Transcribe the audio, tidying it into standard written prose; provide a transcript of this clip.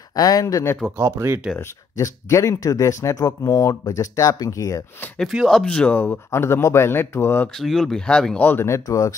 and network operators. Just get into this network mode by just tapping here. If you observe under the mobile networks, you'll be having all the networks.